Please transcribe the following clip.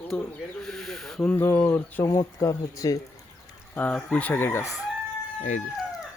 তো সুন্দর চমৎকার হচ্ছে পুঁই শাকের গাছ। এই যে।